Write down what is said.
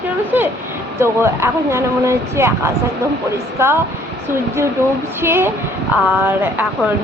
চলছে। তো এখন যেন মনে হচ্ছে আকাশ একদম পরিষ্কার, সূর্য ডুবছে। আর এখন।